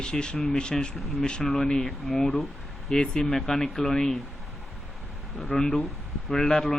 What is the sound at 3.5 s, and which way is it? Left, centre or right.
Speech, centre.